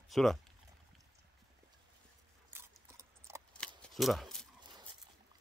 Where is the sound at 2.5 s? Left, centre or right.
Centre.